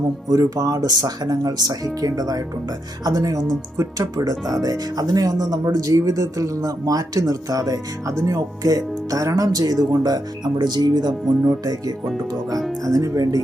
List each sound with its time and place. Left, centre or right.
0.3 s speech: right